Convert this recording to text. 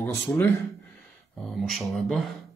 გასული მუშავება.